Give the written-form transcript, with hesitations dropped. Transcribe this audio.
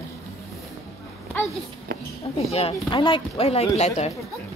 I think, yeah. I like leather.